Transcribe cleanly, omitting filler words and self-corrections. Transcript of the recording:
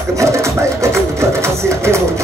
मैं कबूतर फंसे।